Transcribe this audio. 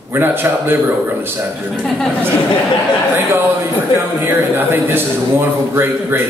We're not chopped liver over on this side of the river. Thank all of you for coming here, and I think this is a wonderful, great, great